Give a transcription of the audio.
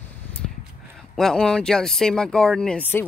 Well, I wanted y'all to see my garden and see